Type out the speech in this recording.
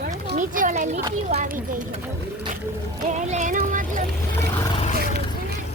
નીચે ઓલા લીટીઓ આવી ગઈ છે, એટલે એનો મતલબ છે ને.